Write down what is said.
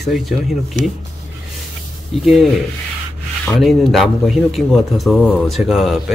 써있죠? 히노키. 이게 안에 있는 나무가 히노키인 것 같아서 제가.